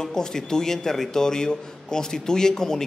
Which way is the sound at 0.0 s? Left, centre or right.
Centre.